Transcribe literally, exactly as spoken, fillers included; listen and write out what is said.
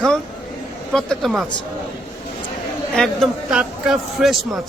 এখন প্রত্যেকটা মাছ একদম টাটকা ফ্রেশ মাছ।